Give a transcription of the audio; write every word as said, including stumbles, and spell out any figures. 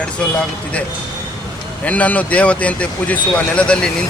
ನಡೆಸಲಾಗುತ್ತಿದೆ. ಹೆಣ್ಣನ್ನು ದೇವತೆಯಂತೆ ಪೂಜಿಸುವ ನೆಲದಲ್ಲಿ ನಿಂತು.